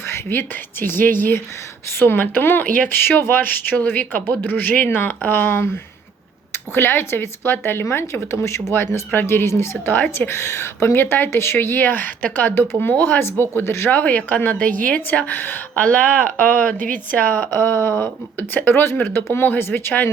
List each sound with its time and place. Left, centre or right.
0.1 s speech: left
6.7 s speech: left
14.0 s a woman's voice: left
15.3 s speech: left